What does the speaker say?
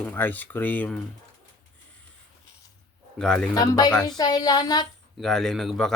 Yung ice cream. Galing nagbakas. Tambay sa ilanat. Galing nagbakasyon.